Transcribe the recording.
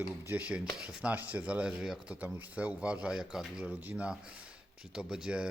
Lub 10, 16, zależy jak to tam już chce, uważa, jaka duża rodzina, czy to będzie.